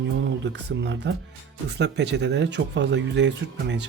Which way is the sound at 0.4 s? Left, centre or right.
Right.